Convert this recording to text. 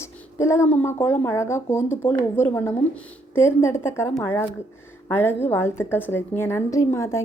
திலகம் அம்மா கோலம் அழகாக கோந்து போல் ஒவ்வொரு வண்ணமும் தேர்ந்தெடுத்த கரம் அழகு அழகு, வாழ்த்துக்கள் சொல்லியிருக்கீங்க. நன்றிம்மா.